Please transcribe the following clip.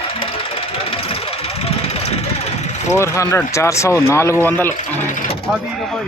400, 400, 400. 10, 20.